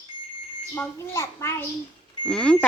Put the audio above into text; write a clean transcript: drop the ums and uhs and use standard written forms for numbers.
บอกกินแหละไป อืม